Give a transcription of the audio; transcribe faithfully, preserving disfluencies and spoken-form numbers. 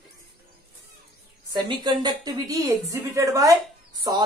Semiconductivity exhibited by solid.